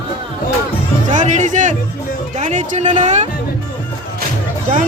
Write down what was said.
Sir ready sir. Join ఇచ్చిండనా? Join.